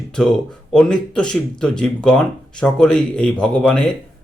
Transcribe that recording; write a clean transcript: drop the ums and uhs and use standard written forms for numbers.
ও নিত্যসিদ্ধ জীবগণ সকলেই এই ভগবানের।